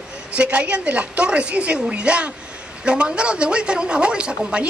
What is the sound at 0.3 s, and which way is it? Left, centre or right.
A man's voice, right.